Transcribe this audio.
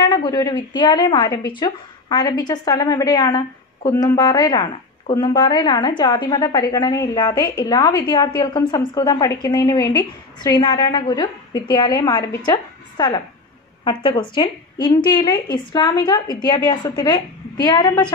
ഗുരു ഒരു വിദ്യാലയം ആരംഭിച്ചു. ആരംഭിച്ച സ്ഥലം എവിടെയാണ്? കുന്നുംപാറയിലാണ്. കുന്നുംപാറയിലാണ് ജാതിമത പരിഗണനയില്ലാതെ എല്ലാ വിദ്യാർത്ഥികൾക്കും സംസ്കൃതം പഠിക്കുന്നതിന് വേണ്ടി ശ്രീനാരായണ ഗുരു വിദ്യാലയം ആരംഭിച്ച സ്ഥലം. അടുത്ത ക്വസ്റ്റ്യൻ, ഇന്ത്യയിലെ ഇസ്ലാമിക വിദ്യാഭ്യാസത്തിലെ വിദ്യാരംഭ